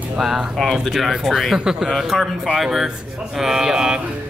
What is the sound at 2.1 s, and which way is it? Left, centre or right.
Speech, centre.